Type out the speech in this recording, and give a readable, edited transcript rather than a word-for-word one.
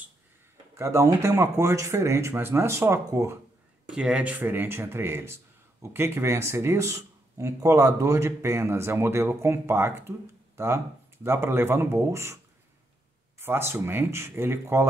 Cada um tem uma cor diferente, mas não é só a cor que é diferente entre eles. O que que vem a ser isso? Um colador de penas, é um modelo compacto, tá? Dá para levar no bolso facilmente, ele cola.